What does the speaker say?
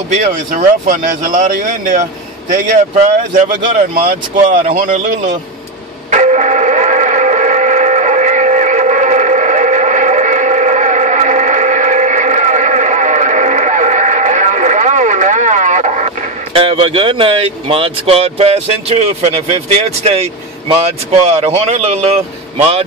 Beer is a rough one. There's a lot of you in there. Take your prize. Have a good one, Mod Squad, Honolulu. Have a good night. Mod Squad passing through from the 50th state. Mod Squad, Honolulu. Mod.